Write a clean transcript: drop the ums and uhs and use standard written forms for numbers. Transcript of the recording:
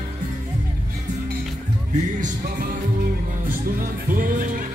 Της Παπαρώνας τον ανθό.